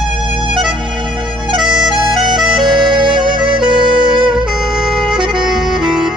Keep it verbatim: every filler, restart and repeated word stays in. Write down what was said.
(no speech)